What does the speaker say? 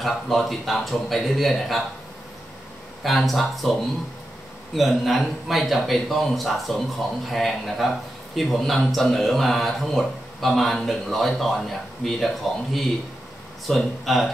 ครับรอติดตามชมไปเรื่อยๆนะครับ การสะสม เงินนั้นไม่จำเป็นต้องสะสมของแพงนะครับที่ผมนำเสนอมาทั้งหมดประมาณ100ตอนเนี่ยมีแต่ของที่ ส่วน